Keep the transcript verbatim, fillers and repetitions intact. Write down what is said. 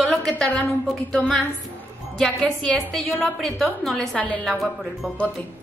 Solo que tardan un poquito más, ya que si este yo lo aprieto, no le sale el agua por el popote.